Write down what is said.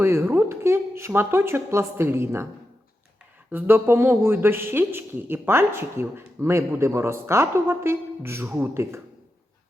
Грудки шматочок пластиліна. З допомогою дощечки і пальчиків ми будемо розкатувати джгутик.